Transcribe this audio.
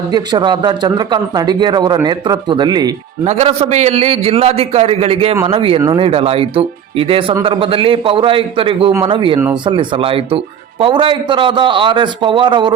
ಅಧ್ಯಕ್ಷರಾದ ಚಂದ್ರಕಾಂತ್ ನಡಿಗೇರವರ ನೇತೃತ್ವದಲ್ಲಿ ನಗರಸಭೆಯಲ್ಲಿ ಜಿಲ್ಲಾಧಿಕಾರಿಗಳಿಗೆ ಮನವಿಯನ್ನು ನೀಡಲಾಯಿತು. ಇದೇ ಸಂದರ್ಭದಲ್ಲಿ ಪೌರಾಯುಕ್ತರಿಗೂ ಮನವಿಯನ್ನು ಸಲ್ಲಿಸಲಾಯಿತು. ಪೌರಾಯುಕ್ತರಾದ RS Pawar ಅವರು.